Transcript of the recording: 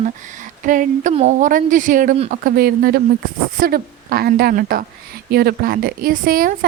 റെഡും ഓറഞ്ച് ഷെയ്ഡും ഒക്കെ വരുന്നൊരു മിക്സ്ഡ് പ്ലാന്റാണ് കേട്ടോ ഈ ഒരു പ്ലാന്റ്. ഈ സെയിം.